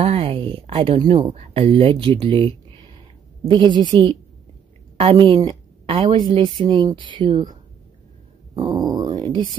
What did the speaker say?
I don't know, allegedly. Because you see, I mean, I was listening to, oh, this